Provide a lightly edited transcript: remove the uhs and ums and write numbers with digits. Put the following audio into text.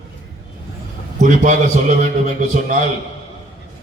குறிப்பாக சொல்ல வேண்டும் என்று சொன்னால்,